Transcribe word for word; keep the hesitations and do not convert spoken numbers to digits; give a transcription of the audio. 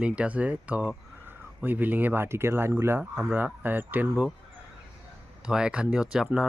বিল্ডিংটা আছে, তো ওই বিল্ডিংয়ে বাটিকের লাইনগুলা আমরা টেনবো। তো এখান দিয়ে হচ্ছে আপনার।